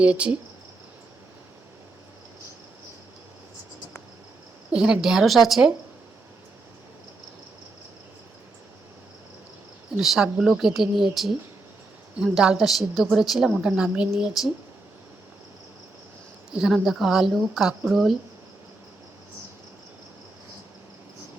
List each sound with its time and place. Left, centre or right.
0.0 s a woman's voice: centre
4.7 s speech: centre
10.0 s a woman's voice: centre
16.5 s speech: centre